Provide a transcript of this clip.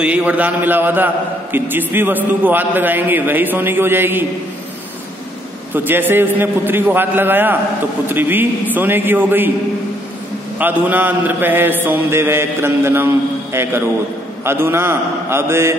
यही वरदान मिला हुआ था कि जिस भी वस्तु को हाथ लगाएंगे वही सोने की हो जाएगी। तो जैसे ही उसने पुत्री को हाथ लगाया तो पुत्री भी सोने की हो गई। अधुना नृपः सोमदेव क्रंदनम अकरोत्। अधुना अब।